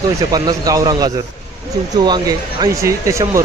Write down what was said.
250 गावरान गाजर. चिवचिव वांगे 80 ते 100.